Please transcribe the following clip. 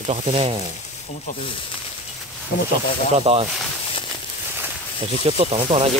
Cho thế này. Không cho thế. Không cho to. Thì chưa tốt tổng to này.